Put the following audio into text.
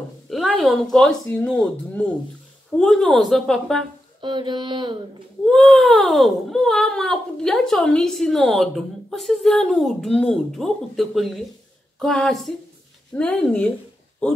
Lion ka ọ si n'odumodu. Kwuo onye ọzọ, papa. Odumodu. Wow, mụ ama akwụdị, achọrọ m isi n'ọdụm. Osizia na odumodu o kwutekwelie ka asị na-enye.